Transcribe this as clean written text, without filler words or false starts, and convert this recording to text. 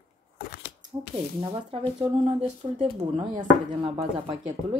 Ok, dumneavoastră aveți o lună destul de bună. Ia să vedem la baza pachetului.